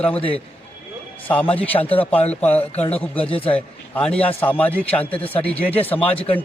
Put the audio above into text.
मध्ये सामाजिक शांतता करणं खूप गरजेचं आहे आणि या सामाजिक शांततेसाठी जे जे समाजकंटक.